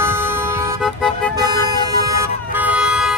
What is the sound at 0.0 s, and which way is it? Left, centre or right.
Toot, centre.